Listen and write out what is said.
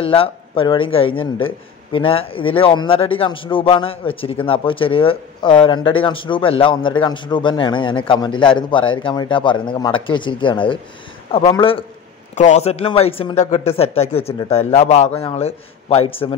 എല്ലാ പരിപാടിയും കഴിഞ്ഞിട്ടുണ്ട്. പിന്നെ ഇതിൽ 1.5 അടി കണക്ഷൻ ട്യൂബാണ് വെച്ചിരിക്കുന്നത്. അപ്പോൾ ചെറിയ 2 അടി കണക്ഷൻ ട്യൂബല്ല, 1.5 അടി കണക്ഷൻ ട്യൂബ് തന്നെയാണ്. ഞാൻ കമൻറ്റിൽ ആരും പറയാതിരിക്കാൻ വേണ്ടിയിട്ടാണ് പറയുന്നത്, മടക്കി വെച്ചിരിക്കുകയാണ് അത്. അപ്പോൾ നമ്മൾ ക്ലോസറ്റിലും വൈറ്റ് സിമെൻറ്റൊക്കെ ഇട്ട് സെറ്റാക്കി വെച്ചിട്ടുണ്ട് കേട്ടോ. എല്ലാ ഭാഗവും ഞങ്ങൾ വൈറ്റ് സിമെൻറ്റ്.